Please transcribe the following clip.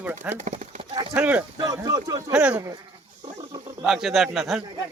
पुढं, हाण. हाण पुढं. हाण असं पुढं. मागच्या दाटनात हाण.